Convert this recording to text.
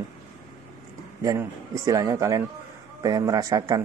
Dan istilahnya kalian pengen merasakan.